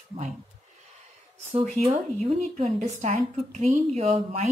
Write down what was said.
Mind. So here you need to understand to train your mind.